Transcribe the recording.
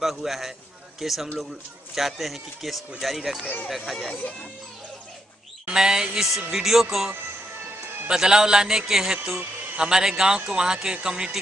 हुआ है केस, हम लोग चाहते हैं कि केस को जारी रखा जाए। मैं इस वीडियो को बदलाव लाने के हेतु हमारे गांव के वहाँ के कम्युनिटी।